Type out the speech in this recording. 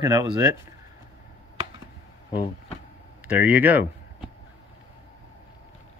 And that was it. Well, there you go.